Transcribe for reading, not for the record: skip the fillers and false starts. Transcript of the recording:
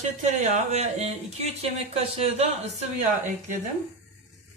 Tereyağı ve 2-3 yemek kaşığı da sıvı yağ ekledim.